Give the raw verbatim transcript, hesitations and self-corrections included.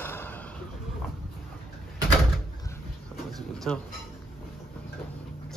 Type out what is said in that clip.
As you can tell.